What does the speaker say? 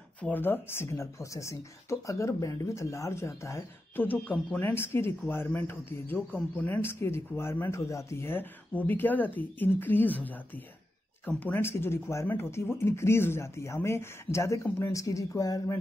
for the signal processing. तो अगर bandwidth large आता है तो जो कंपोनेंट्स की रिक्वायरमेंट होती है, जो कंपोनेंट्स की रिक्वायरमेंट हो जाती है वो भी क्या हो जाती है, इंक्रीज हो जाती है। कंपोनेंट्स की जो रिक्वायरमेंट होती है वो इंक्रीज हो जाती है। हमें ज़्यादा कंपोनेंट्स की रिक्वायरमेंट।